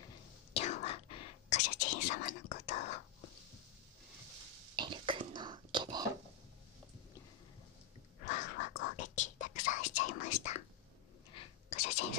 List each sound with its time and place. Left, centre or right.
0.5 s whispering: left
4.7 s whispering: centre
8.3 s crow: left
8.8 s whispering: left